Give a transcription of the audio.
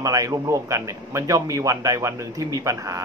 อะไรร่วมๆกันเนี่ยมันย่อมมีวันใดวันหนึ่งที่มีปัญหา